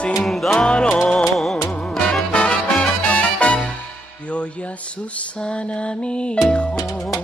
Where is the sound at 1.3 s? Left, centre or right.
Centre.